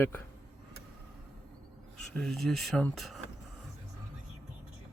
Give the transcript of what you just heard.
60.